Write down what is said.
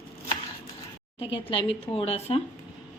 इथं घेतला आहे मी थोडासा.